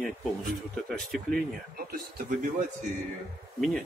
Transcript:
Менять полностью вот это остекление. Ну, то есть это выбивать и... Менять.